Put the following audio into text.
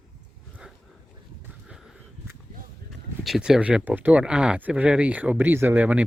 Чи це вже повтор? А, це вже їх обрізали, а вони.